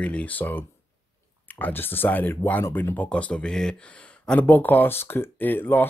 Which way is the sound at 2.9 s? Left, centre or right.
Centre.